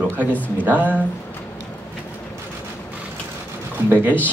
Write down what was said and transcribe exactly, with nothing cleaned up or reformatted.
하겠습니다. 컴백의.